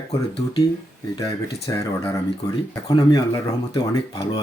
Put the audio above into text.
করে দুটি এই ডায়াবেটিস চায়ের অর্ডার আমি করি। এখন আমি আল্লাহর রহমতে অনেক ভালো।